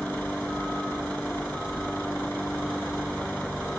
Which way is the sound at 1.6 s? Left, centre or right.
Centre.